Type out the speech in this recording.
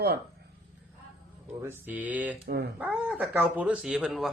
ด ปู่ฤาษี บ้า แต่เก่าปู่ฤาษีเพิ่นบ่